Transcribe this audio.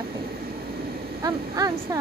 I'm sorry.